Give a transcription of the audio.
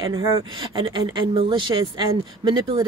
and hurt and malicious and manipulative.